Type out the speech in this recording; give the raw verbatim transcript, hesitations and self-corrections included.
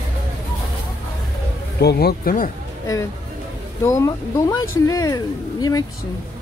Dolmalık değil mi? Evet. Dolma, dolma için ve yemek için.